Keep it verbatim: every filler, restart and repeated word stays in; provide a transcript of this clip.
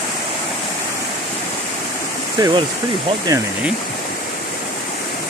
Tell you what, it's pretty hot down here.